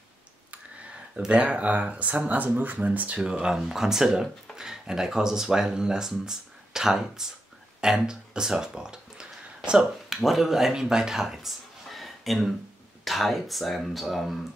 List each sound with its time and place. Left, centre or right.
1.3 s speech: right
3.2 s speech: centre
10.0 s speech: centre